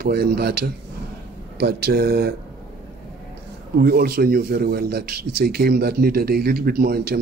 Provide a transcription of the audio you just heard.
And Mbatha, but we also knew very well that it's a game that needed a little bit more in terms.